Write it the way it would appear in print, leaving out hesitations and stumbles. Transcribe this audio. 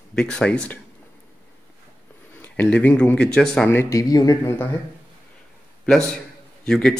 Big sized. And living room के just सामने TV unit मिलता है, plus you get.